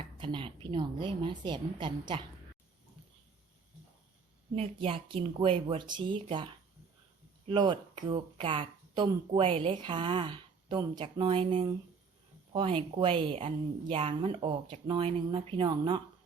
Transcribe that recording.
ขนาดพี่น้องเอ้ยมาแซ่บนำกันจ้ะ นึกอยากกินกล้วยบวชชีกะ โลดกกากต้มกล้วยเลยค่ะ ต้มจักหน่อยหนึ่ง พอให้กล้วยอันยางมันออกจักหน่อยหนึ่งเนาะพี่น้องเนาะ